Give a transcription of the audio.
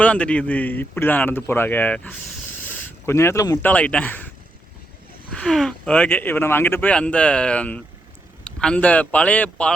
தான் தெரியுது இப்படி தான் நடந்து போகிறாங்க. கொஞ்ச நேரத்தில் முட்டாளாயிட்டேன். ஓகே, இப்போ நம்ம அங்கிட்டு போய் அந்த அந்த பழைய.